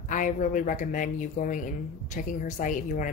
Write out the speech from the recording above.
I really recommend you going and checking her site if you want to